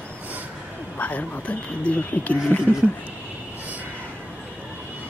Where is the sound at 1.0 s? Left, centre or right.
Left.